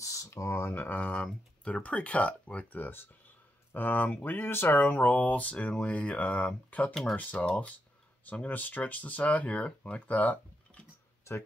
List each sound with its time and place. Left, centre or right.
0.0 s speech: left; by 6.9 s centre
6.9 s speech: centre
7.2 s speech: centre